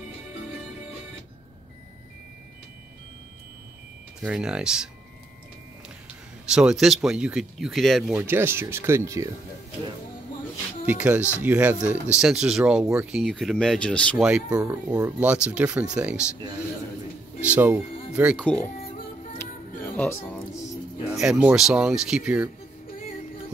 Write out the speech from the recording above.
Very nice. So at this point, you could add more gestures, couldn't you? Yeah. Because you have the sensors are all working. You could imagine a swipe or lots of different things. Yeah, exactly. So very cool. Add more songs. Add more songs. Keep your.